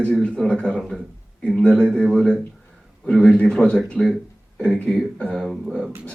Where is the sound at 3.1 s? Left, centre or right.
Centre.